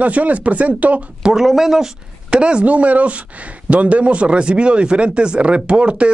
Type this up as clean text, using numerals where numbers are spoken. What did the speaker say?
Continuación les presento por lo menos tres números donde hemos recibido diferentes reportes.